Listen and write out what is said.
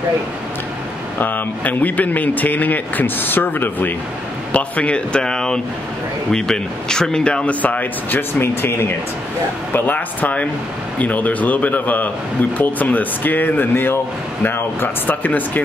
Right. And we've been maintaining it conservatively, buffing it down. Right. We've been trimming down the sides, just maintaining it. Yeah. But last time, you know, there's a little bit of a, we pulled some of the skin, the nail now got stuck in the skin.